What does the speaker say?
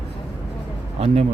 안내문.